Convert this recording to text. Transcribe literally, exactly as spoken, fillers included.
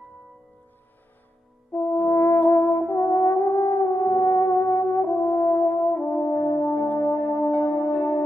(no speech)